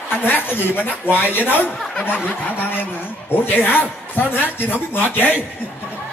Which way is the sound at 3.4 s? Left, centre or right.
Left.